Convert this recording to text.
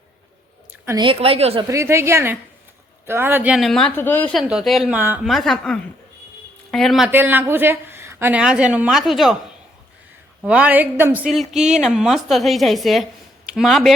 અને 1 વાગ્યો છે, ફ્રી થઈ ગયા ને તો આરાધ્યાને માથું ધોયું છે ને તો તેલમાં માથા હેરમાં તેલ નાખવું છે. અને આજે એનું માથું જો, વાળ એકદમ સિલ્કી ને મસ્ત થઈ જાય છે. માં બે.